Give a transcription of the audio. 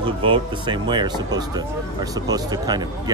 Who vote the same way are supposed to kind of get.